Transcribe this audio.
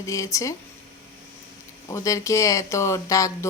দিয়েছে। ওদেরকে এত ডাক।